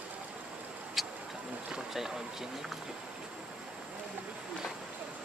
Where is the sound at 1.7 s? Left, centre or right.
Centre.